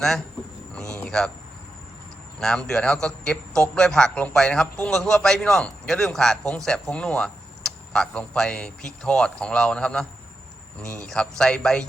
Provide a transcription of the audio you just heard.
นะ นี่ครับ น้ำเดือดนะครับก็เก็บตกด้วยผักลงไปนะครับปรุงกันทั่วไปพี่น้องอย่าลืมขาดผงแสบผงนัว ผักลงไปพริกทอดของเรานะครับเนาะ นี่ครับใส่ใบ